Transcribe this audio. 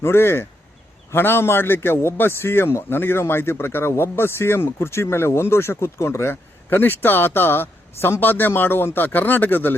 ನೋಡಿ, ಹಣ ಮಾಡಲಿಕ್ಕೆ ಒಬ್ಬ CM, ನನಗಿರೋ ಮಾಹಿತಿ ಪ್ರಕಾರ ಒಬ್ಬ CM ಕುರ್ಚಿ ಮೇಲೆ ಒಂದು ವರ್ಷ ಕೂತ್ಕೊಂಡ್ರೆ ಕನಿಷ್ಠ ಆತ ಸಂಪಾದನೆ ಮಾಡುವಂಥ ಕರ್ನಾಟಕದಲ್ಲಿ.